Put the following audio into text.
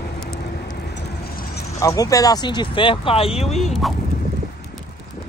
Algum pedacinho de ferro caiu e...